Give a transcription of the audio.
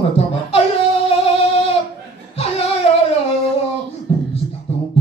Talking about?